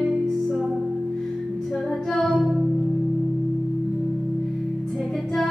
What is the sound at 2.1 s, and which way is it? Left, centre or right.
Music, centre.